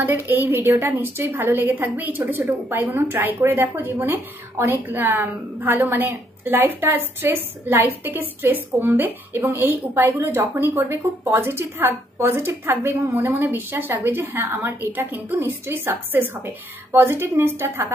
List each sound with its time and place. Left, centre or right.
0.0 s a woman's voice: right